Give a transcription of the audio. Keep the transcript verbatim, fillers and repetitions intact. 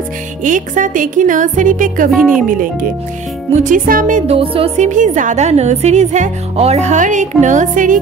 एक साथ एक ही नर्सरी पे कभी नहीं मिलेंगे। मुचिसा में दो सौ से भी ज़्यादा नर्सरीज हैं और हर एक नर्सरी।